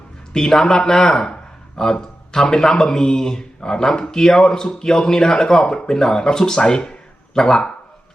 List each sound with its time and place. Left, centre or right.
0.3 s speech: centre